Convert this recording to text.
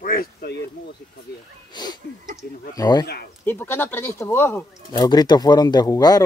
Puesto y hermoso cabía. Y nosotros ¿Y por qué no aprendiste vos? Los gritos fueron de jugar.